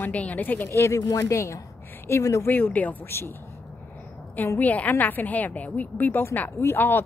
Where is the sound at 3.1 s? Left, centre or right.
Left.